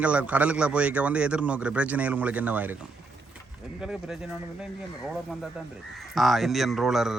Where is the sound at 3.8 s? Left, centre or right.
Centre.